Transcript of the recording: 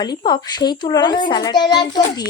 Lollipop, সেই তুলনায় salad কিন্তু দিয়ে।